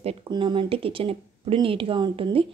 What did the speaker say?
పెట్టుకున్నామంటే కిచెన్ ఎప్పుడు నీట్గా ఉంటుంది.